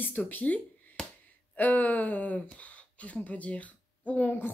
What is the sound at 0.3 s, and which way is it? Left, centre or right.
Speech, left.